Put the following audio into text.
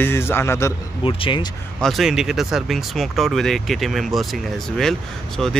This is another good change. Also, indicators are being smoked out with a KTM embossing as well. So